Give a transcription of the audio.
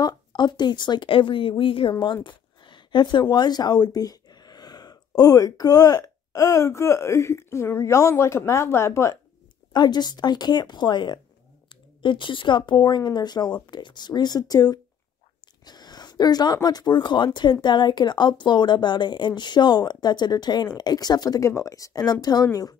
Updates like every week or month. If there was, I would be, oh my god, oh god, yawn like a mad lad, but I can't play it. It just got boring and there's no updates. Reason two, there's not much more content that I can upload about it and show that's entertaining, except for the giveaways. And I'm telling you,